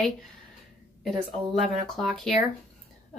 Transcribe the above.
It is 11 o'clock here.